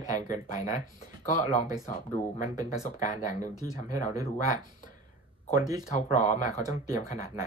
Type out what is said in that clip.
แพงเกินไปนะ ก็ลองไปสอบดูมันเป็นประสบการณ์อย่างหนึ่งที่ทำให้เราได้รู้ว่า คนที่เขาพร้อมเขาต้องเตรียมขนาดไหน